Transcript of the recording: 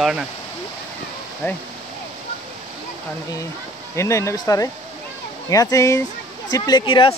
झर्ना है। अनि हिँड्नु हिँड्नु बिस्तारै। यहाँ चाहिँ चिप्ले किरा।